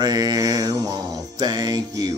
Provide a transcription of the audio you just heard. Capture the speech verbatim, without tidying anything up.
Friend won't thank you.